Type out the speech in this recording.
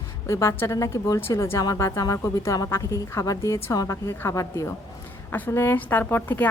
ওই বাচ্চাটা নাকি বলছিল যে আমার বাচ্চা, আমার কবিতা, আমার পাখিকে কি খাবার দিয়েছো, আমার পাখিকে খাবার দিও। আসলে তারপর থেকে।